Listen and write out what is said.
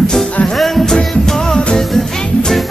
A hungry mob is a angry.